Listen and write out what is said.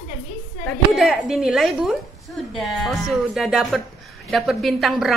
Udah bisa. Tadi udah dinilai, Bun? Sudah. Oh, sudah dapat bintang berapa?